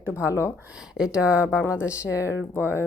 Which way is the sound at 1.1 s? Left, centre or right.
Centre.